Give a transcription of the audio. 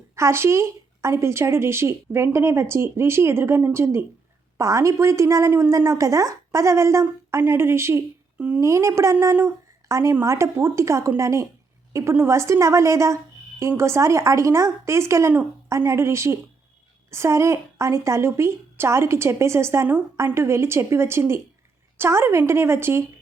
హర్షి అని పిలిచాడు రిషి. వెంటనే వచ్చి రిషి ఎదురుగా నుంచుంది. పానీపూరి తినాలని ఉందన్నావు కదా, పద వెళ్దాం అన్నాడు రిషి. నేనెప్పుడు అన్నాను అనే మాట పూర్తి కాకుండానే, ఇప్పుడు నువ్వు వస్తున్నావా లేదా? ఇంకోసారి అడిగినా తీసుకెళ్ళను అన్నాడు రిషి. సరే అని తలూపి చారుకి చెప్పేసి వస్తాను అంటూ వెళ్ళి చెప్పి వచ్చింది. చారు వెంటనే వచ్చి,